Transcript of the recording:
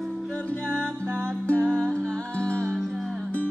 Ternyata tak ada.